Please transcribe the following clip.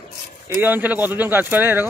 এই অঞ্চলে কতজন কাজ করে এরকম?